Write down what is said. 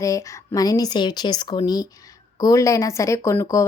మనీని సేవ్ చేసుకొని గోల్డ్ అయినా సరే కొనుక్కో.